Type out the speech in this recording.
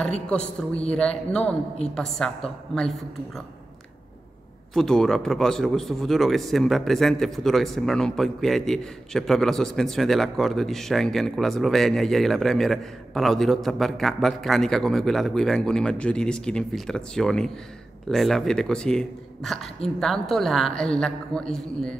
Ricostruire non il passato, ma il futuro. Futuro, a proposito, questo futuro che sembra presente e futuro che sembrano un po' inquieti, c'è proprio la sospensione dell'accordo di Schengen con la Slovenia. Ieri la Premier parlava di rotta balcanica come quella da cui vengono i maggiori rischi di infiltrazioni. Lei la vede così? Ma intanto